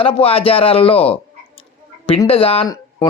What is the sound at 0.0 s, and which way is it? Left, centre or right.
Speech, left.